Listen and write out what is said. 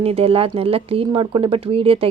ಏನಿದೆ ಎಲ್ಲ ಅದನ್ನೆಲ್ಲ ಕ್ಲೀನ್ ಮಾಡಿಕೊಂಡೆ. But video.